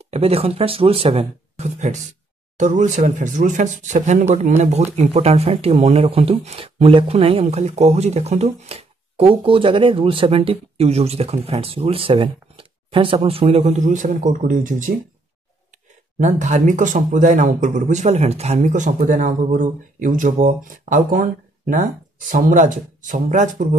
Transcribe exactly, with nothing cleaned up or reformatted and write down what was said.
ଏବେ ଦେଖନ୍ତୁ friends, rule seven friends. ତ rule seven friends, rule friends seven ଗୋଟେ ମାନେ ବହୁତ ଇମ୍ପୋର୍ଟାଣ୍ଟ ଫ୍ରେଣ୍ଡ, ଟିକେ ମନେ ରଖନ୍ତୁ। ମୁଁ ଲେଖୁନାହିଁ, ମୁଁ ଖାଲି କହୁଛି। ଦେଖନ୍ତୁ କେଉଁ କେଉଁ ଜାଗାରେ rule seventy use ହେଉଛି। ଦେଖନ୍ତୁ friends, rule seven friends, ଆପଣ ଶୁଣି ରଖନ୍ତୁ, ରୁଲ୍ ସେଭେନ୍ କେଉଁଠି କେଉଁଠି ୟୁଜ୍ ହେଉଛି ନା ଧାର୍ମିକ ସମ୍ପ୍ରଦାୟ ନାମ ପୂର୍ବରୁ, ବୁଝିପାରିଲେ ଫ୍ରେଣ୍ଡସ୍? ଧାର୍ମିକ ସମ୍ପ୍ରଦାୟ ନାମ ପୂର୍ବରୁ ୟୁଜ୍ ହେବ। ଆଉ କ'ଣ ନା ସାମ୍ରାଜ୍ୟ, ସାମ୍ରାଜ୍ୟ ପୂର୍ବରୁ।